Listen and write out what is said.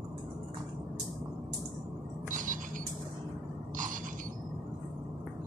(no speech)